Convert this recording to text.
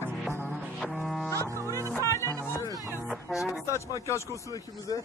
Kanka oranın karlarını bozmayın. Şimdi saç makyaj kostüm ekibimize.